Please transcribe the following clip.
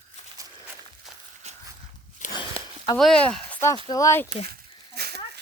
А ви ставте лайки.